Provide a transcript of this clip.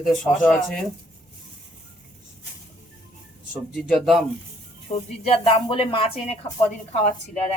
শসা আছে। সবজির যা দাম, সবজির যা দাম বলে মাছ এনে কদিন খাওয়াচ্ছিল, আর।